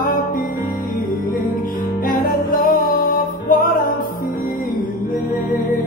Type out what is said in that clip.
Being, and I love what I'm feeling.